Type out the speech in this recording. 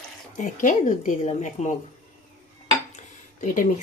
একে দুধ দিয়ে দিলাম এক মগ। তো এটা মিক্স।